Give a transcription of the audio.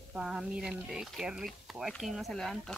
Pa, miren, ve qué rico. Aquí no se le va a antojar.